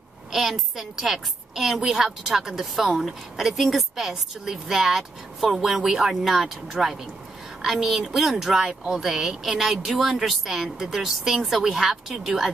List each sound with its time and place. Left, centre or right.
0.3 s speech: centre